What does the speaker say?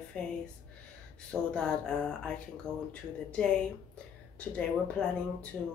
Face so that I can go into the day. Today we're planning to